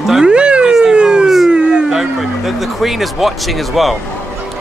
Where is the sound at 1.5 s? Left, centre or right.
Centre.